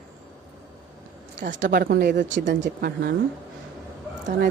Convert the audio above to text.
కష్టపడకుండా ఏదో వచ్చిద్దని చెప్పి అంటున్నాను. తన.